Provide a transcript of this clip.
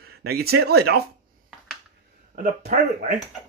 Now you take the lid off, and apparently